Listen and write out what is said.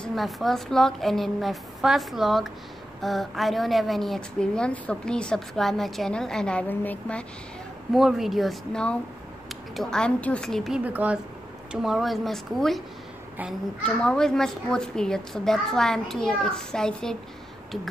This is my first vlog, and in my first vlog I don't have any experience, so please subscribe my channel and I will make my more videos. Now I'm too sleepy because tomorrow is my school and tomorrow is my sports period, so that's why I'm too excited to go.